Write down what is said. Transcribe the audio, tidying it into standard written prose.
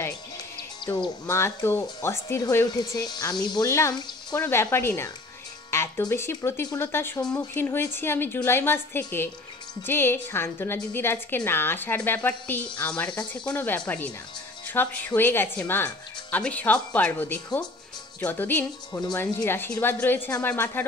তো মা তো অস্থির হয়ে উঠেছে। আমি বললাম কোনো ব্যাপারই না, এত বেশি প্রতিকূলতার সম্মুখীন হয়েছি আমি জুলাই মাস থেকে যে সান্ত্বনা দিদির আজকে না আসার ব্যাপারটি আমার কাছে কোনো ব্যাপারই না, সব সয়ে গেছে মা, আমি সব পারবো, দেখো যতদিন হনুমানজির আশীর্বাদ রয়েছে আমার মাথার।